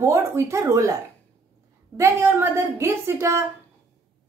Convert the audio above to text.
Board with a roller. Then your mother gives it a